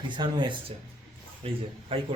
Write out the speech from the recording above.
কৃষাণু এসছে, এই যে হাই।